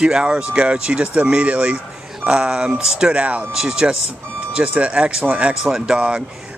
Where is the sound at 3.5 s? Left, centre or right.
Centre.